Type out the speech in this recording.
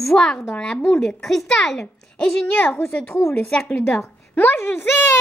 Voir dans la boule de cristal. Et j'ignore où se trouve le cercle d'or. Moi, je sais.